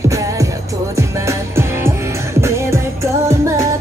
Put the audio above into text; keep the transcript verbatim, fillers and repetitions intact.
가려보지만 내 발걸음만.